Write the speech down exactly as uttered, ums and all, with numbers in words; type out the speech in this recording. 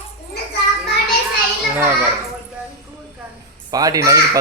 என்ன பாருங்க, பாட்டி நைட்டு.